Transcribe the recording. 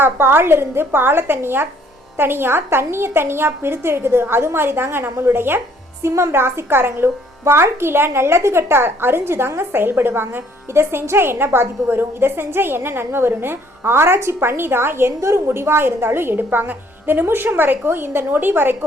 பாலிருந்து பாலை தனியாக தனியாக தண்ணியை தனியாக பிரித்து வைக்குது. அது மாதிரி தாங்க நம்மளுடைய சிம்மம் ராசிக்காரங்களும் வாழ்க்கையில நல்லது கெட்ட அறிஞ்சு தாங்க செயல்படுவாங்க. இதை செஞ்சால் என்ன பாதிப்பு வரும், இதை செஞ்சால் என்ன நன்மை வரும்னு ஆராய்ச்சி பண்ணி தான் எந்த ஒரு முடிவாக இருந்தாலும் எடுப்பாங்க. இந்த நிமிஷம் வரைக்கும், இந்த நொடி வரைக்கும்.